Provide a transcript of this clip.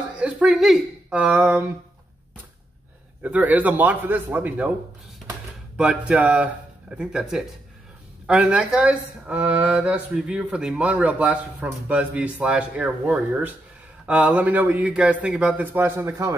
It's pretty neat. If there is a mod for this, let me know. But I think that's it. Other than that, guys, that's review for the Monorail Blaster from Buzz Bee slash Air Warriors. Let me know what you guys think about this blaster in the comments.